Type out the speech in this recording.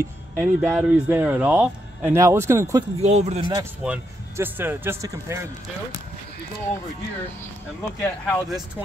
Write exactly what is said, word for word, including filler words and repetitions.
any batteries there at all. And now we're just gonna quickly go over to the next one just to, just to compare the two. If you go over here and look at how this twenty.